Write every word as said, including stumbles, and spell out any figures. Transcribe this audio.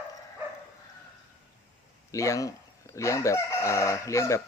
เลี้ยงเลี้ยงแบบเอ่อเลี้ยงแบบ